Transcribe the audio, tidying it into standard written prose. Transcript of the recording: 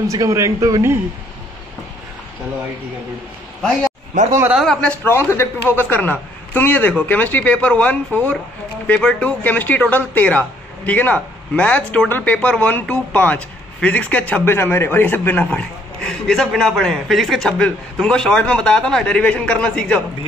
कम से कम रैंक तो बनी। चलो भाई ठीक है, गुड। भाई मैं तुम्हें बता दूँ, अपने स्ट्रॉन्ग सब्जेक्ट पे फोकस करना। तुम ये देखो, chemistry paper 1 4, paper 2, chemistry total 13, ठीक है ना। Maths total paper 1 2 5, physics के 26 है मेरे, और ये सब बिना पढ़े, ये सब बिना पढ़े हैं। फिजिक्स के 26, तुमको शॉर्ट में बताया था ना, डेरिवेशन करना सीख जाओ।